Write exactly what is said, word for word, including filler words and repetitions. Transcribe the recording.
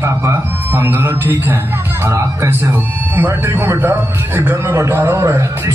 पापा, हम दोनों ठीक हैं, और आप कैसे हो? मैं ठीक हूँ बेटा, एक घर में बंटवारा हो रहा है।